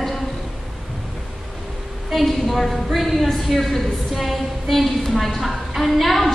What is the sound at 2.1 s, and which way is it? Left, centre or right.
A woman's voice, centre.